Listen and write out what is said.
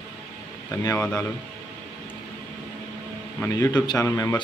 ధన్యవాదాలు. మన YouTube channel members.